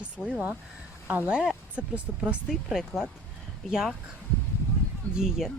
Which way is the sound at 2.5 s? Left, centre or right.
Centre.